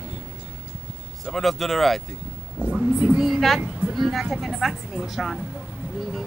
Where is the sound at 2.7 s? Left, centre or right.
Centre.